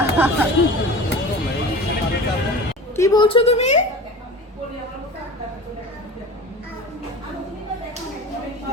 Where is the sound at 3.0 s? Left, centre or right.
Centre.